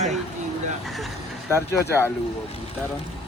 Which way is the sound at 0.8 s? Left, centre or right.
Centre.